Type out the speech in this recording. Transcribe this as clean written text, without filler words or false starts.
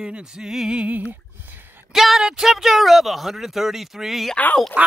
And see. Got a temperature of 133. Ow,